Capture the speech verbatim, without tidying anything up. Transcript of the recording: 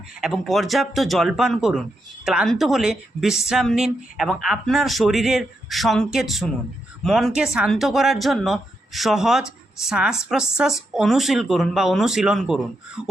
এবং পর্যাপ্ত জলপান করুন। ক্লান্ত হলে বিশ্রাম নিন এবং আপনার শরীরের সংকেত শুনুন। মনকে শান্ত করার জন্য সহজ শ্বাস প্রশ্বাস অনুশীলন করুন বা অনুশীলন করুন।